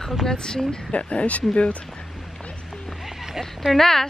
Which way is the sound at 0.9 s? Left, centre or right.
Left.